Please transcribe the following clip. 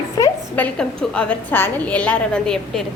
Friends, welcome to our channel. எல்லாரும் வந்து எப்படி?